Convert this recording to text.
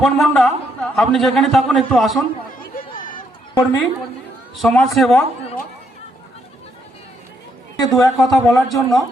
মুন্ডা, আপনি যেখানে থাকুন একটু আসুন। কর্মী, সমাজসেবক, দু এক কথা বলার জন্য।